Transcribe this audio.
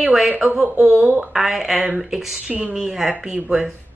Anyway, overall, I am extremely happy with